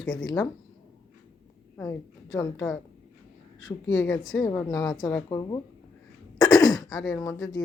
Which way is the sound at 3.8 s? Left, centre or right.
Centre.